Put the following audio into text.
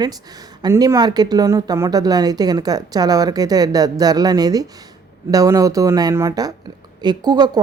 Friends, అన్ని మార్కెట్లోనూ టమోటాలు అయితే కనుక చాలా వరకు అయితే ధరలు అనేది డౌన్ అవుతూ ఉన్నాయన్నమాట. ఎక్కువగా.